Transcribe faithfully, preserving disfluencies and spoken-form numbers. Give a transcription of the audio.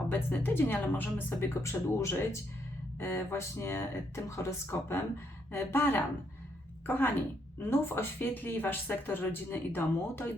Obecny tydzień, ale możemy sobie go przedłużyć właśnie tym horoskopem. Baran. Kochani, nów oświetli Wasz sektor rodziny i domu. To